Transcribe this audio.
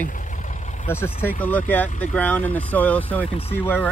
Let's just take a look at the ground and the soil so we can see where we're